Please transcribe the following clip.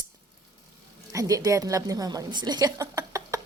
Hindi din, love ni Mama sila.